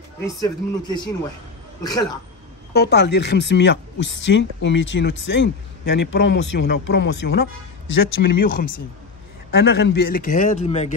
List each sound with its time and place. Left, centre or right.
0.4 s a man's voice: centre
2.7 s speech: left